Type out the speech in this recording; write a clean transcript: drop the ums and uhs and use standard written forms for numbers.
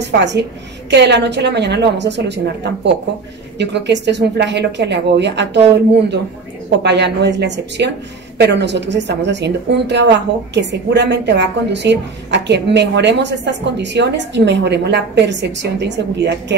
Es fácil, que de la noche a la mañana lo vamos a solucionar tampoco. Yo creo que esto es un flagelo que le agobia a todo el mundo. Popayán no es la excepción, pero nosotros estamos haciendo un trabajo que seguramente va a conducir a que mejoremos estas condiciones y mejoremos la percepción de inseguridad que